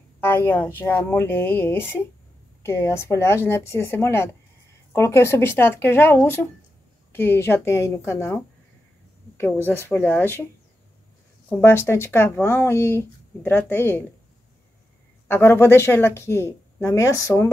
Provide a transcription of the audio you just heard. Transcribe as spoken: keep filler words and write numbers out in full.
Aí, ó, já molhei esse, porque as folhagens, né, precisa ser molhada. Coloquei o substrato que eu já uso, que já tem aí no canal, que eu uso as folhagens, com bastante carvão e hidratei ele. Agora eu vou deixar ele aqui na meia sombra.